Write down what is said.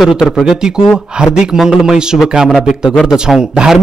उत्तरोत्तर प्रगतिको हार्दिक मंगलमय शुभकामना व्यक्त गर्दछौँ। धार्मिक।